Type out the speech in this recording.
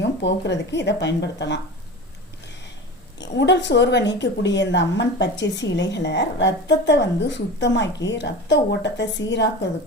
போக்குறதுக்கு இதை பயன்படுத்தலாம். உடல் சோர்வை நீக்கக்கூடிய இந்த அம்மன் பச்சரிசி இலைகளை ரத்தத்தை சுத்தமாக்கி ரத்த ஓட்டத்தை சீராக்கிறதுக்கும்.